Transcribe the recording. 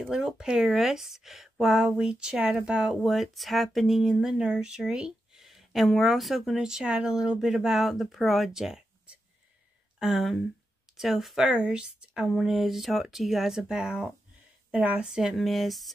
Little Paris while we chat about what's happening in the nursery. And we're also going to chat a little bit about the project. So first, I wanted to talk to you guys about that I sent Miss